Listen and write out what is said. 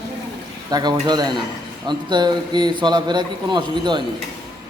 টাকা পয়সাও দেয় না। অন্তত কি চলাফেরা কি কোনো অসুবিধা হয়নি?